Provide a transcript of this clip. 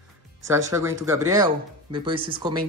Você acha que aguenta o Gabriel? Depois vocês comentam.